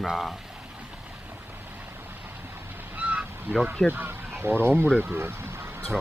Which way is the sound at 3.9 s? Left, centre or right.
Right.